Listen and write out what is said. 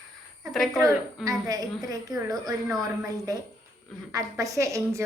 ഇത്രയൊക്കെ ഉള്ളൂ. അതെ, ഇത്രയൊക്കെ ഉള്ളൂ ഒരു നോർമൽ ഡേ. അത് പക്ഷേ എൻജോയ്.